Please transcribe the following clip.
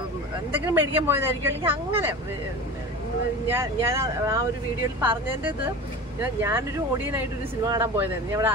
എന്തെങ്കിലും മേടിക്കാൻ പോയതായിരിക്കും, അല്ലെങ്കിൽ അങ്ങനെ ഞാൻ ആ ഒരു വീഡിയോയിൽ പറഞ്ഞതിന്റെ ഇത്, ഞാനൊരു ഓഡിയനായിട്ടൊരു സിനിമ കാണാൻ പോയതായിരുന്നു. ഞാൻ അവിടെ.